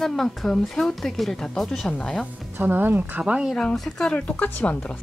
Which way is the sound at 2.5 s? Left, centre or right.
Right.